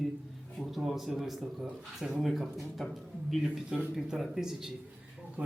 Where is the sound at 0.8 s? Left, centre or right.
Centre.